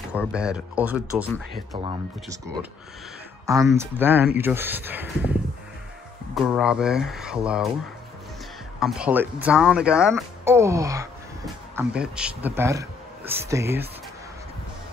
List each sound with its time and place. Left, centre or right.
0.1 s speech: centre
1.7 s speech: centre
6.3 s speech: centre
8.7 s a man's voice: centre